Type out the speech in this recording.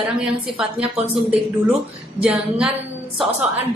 Yang sifatnya konsumtif dulu, jangan sok-sokan.